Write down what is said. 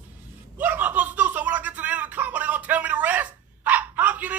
What am I supposed to do? So when I get to the end of the combo, they gonna tell me to rest? How can